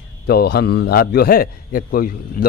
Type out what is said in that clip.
तो हम आप जो है एक कोई।